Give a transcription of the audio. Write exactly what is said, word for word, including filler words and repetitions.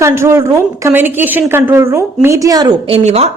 Control room, communication control room, media room എന്നിവ.